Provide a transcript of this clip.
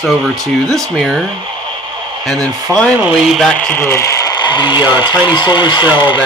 Over to this mirror, and then finally back to the tiny solar cell.